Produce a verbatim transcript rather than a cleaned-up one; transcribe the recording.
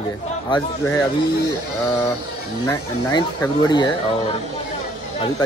आज जो है अभी नाइन्थ फरवरी है और अभी का।